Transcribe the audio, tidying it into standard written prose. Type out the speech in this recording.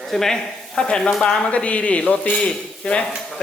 ใช่ไหมถ้าแผ่นบางๆมันก็ดีดิโรตีใช่ไหม